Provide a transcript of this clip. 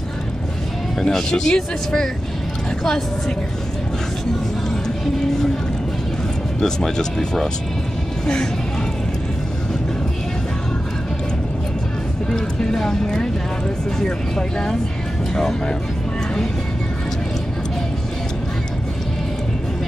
Right now it's just use this for a closet singer. This might just be for us. To be a kid out here, now this is your playground. Oh man. Wow.